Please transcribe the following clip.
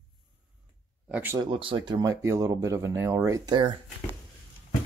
Actually, it looks like there might be a little bit of a nail right there.